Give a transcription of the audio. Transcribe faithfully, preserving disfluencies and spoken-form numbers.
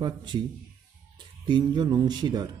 পাচ্ছি তিনজন অংশীদার।